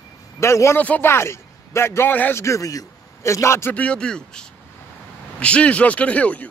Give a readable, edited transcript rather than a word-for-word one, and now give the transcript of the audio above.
That wonderful body that God has given you is not to be abused. Jesus can heal you.